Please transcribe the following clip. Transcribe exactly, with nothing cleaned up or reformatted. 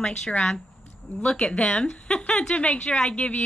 Make sure I look at them to make sure I give you.